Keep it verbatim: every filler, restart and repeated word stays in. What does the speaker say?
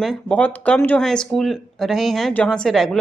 में बहुत कम जो है स्कूल रहे हैं जहां से रेगुलर।